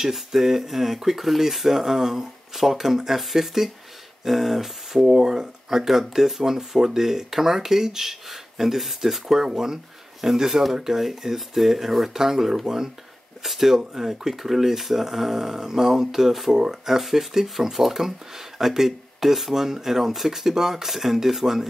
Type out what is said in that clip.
Is the quick release Falcam F50. I got this one for the camera cage, and this is the square one, and this other guy is the rectangular one, still quick release mount for F50 from Falcam. I paid this one around 60 bucks, and this one